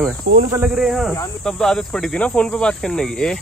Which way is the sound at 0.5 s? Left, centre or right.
Centre.